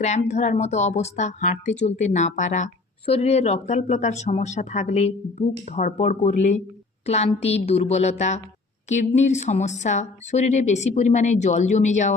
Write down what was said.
Cramp ধরার মতো অবস্থা, হাঁটতে চলতে না পারা, শরীরে রক্তাল্পতার সমস্যা থাকলে, বুক ধড়পড় করলে, ক্লান্তি, দুর্বলতা, কিডনির সমস্যা, শরীরে বেশি পরিমাণে জল জমে যাওয়া।